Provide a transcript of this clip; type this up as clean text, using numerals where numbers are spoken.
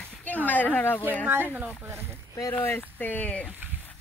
¿Quién madre no lo va a poder hacer? ¿Quién madre no lo va a poder hacer? Pero.